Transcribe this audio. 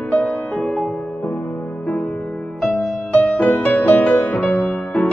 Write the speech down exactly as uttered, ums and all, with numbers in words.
(no speech)